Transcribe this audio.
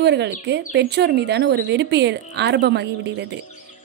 சிறுவர்களுக்கு பெற்றோர் மீதான ஒரு வெறுப்பு ஆரம்பமாகி விடுகிறது.